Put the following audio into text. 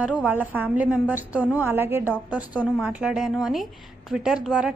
వాళ్ళ ఫ్యామిలీ మెంబర్స్తోనూ అలాగే డాక్టర్స్తోనూ మాట్లాడాను అని ట్విట్టర్ ద్వారా.